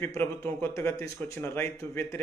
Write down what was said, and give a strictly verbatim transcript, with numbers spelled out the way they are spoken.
ప్రభుత్వం కొత్తగా తీసుకొచ్చిన రైతు వ్యతిరేక.